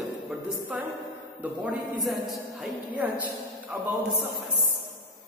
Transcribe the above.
But this time the body is at height h above the surface.